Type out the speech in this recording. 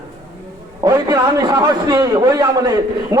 ওই দিন আমি সাহস নিয়ে ওই আমলে।